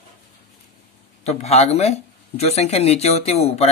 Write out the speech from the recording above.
तो भाग में जो संख्या नीचे होती है वो ऊपर।